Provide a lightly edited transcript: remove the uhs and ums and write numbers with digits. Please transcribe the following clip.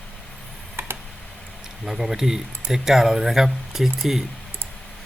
เราก็ไปที่Tekla เราเลยนะครับ คลิกที่